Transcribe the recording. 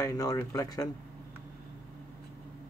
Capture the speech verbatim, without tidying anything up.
No reflection.